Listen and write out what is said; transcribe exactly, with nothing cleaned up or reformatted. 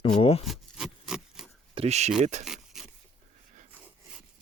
О, тріщить.